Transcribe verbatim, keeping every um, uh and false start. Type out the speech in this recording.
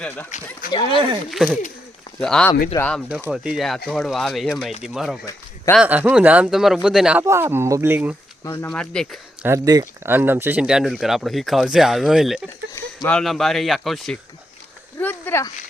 આ મિત્રો આમ ડખો થઈ જાય, આ તોડવા આવે એમાંય દી મારો ભાઈ. કા શું નામ તમારું બધાને આપો આ પબ્લિક? મારું નામ હાર્દિક. હાર્દિક. આનું નામ સચિન તેંડુલકર, આપણો શીખાવ છે આ, જોઈ લે. મારું નામ બારૈયા કૌશિક. રુદ્ર.